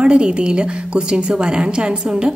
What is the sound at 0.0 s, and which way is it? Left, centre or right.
A woman's voice, centre.